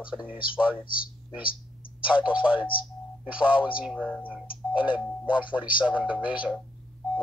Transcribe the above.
For these fights, these type of fights, before I was even in the 147 division.